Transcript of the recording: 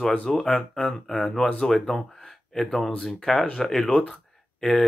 oiseaux, un oiseau est dans une cage et l'autre est